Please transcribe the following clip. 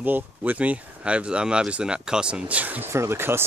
With me. I'm obviously not cussing in front of the cuss.